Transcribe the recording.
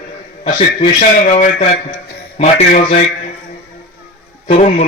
असे त्वेषानं गावात माटेगावचा एक तरुण मुलगा.